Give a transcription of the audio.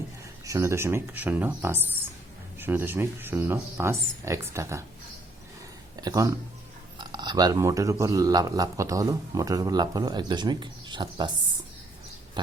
0.05, 0.05 x টাকা। এখন আবার মোটের উপর লাভ কত হলো? মোটের উপর লাভ হলো 1.75।